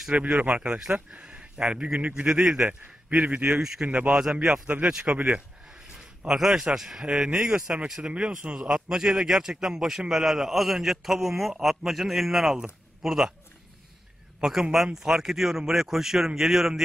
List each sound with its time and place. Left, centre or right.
0.1 s speech: right
2.2 s a man's voice: centre
4.1 s a man's voice: centre
5.9 s a sound: centre
6.7 s a man's voice: centre
7.2 s a man's voice: right
14.4 s a man's voice: centre